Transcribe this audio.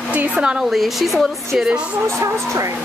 Decent on a leash. She's a little skittish. She's almost house trained.